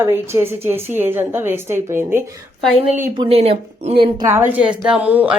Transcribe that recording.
Wait చేసి చేసి age అంతా వేస్ట్ అయిపోయింది. ఫైనలీ ఇప్పుడు నేను ట్రావెల్ చేద్దాము.